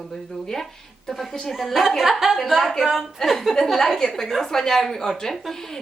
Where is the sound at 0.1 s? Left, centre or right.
Centre.